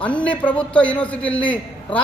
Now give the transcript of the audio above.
అన్ని ప్రభుత్వ యూనివర్సిటీల్ని.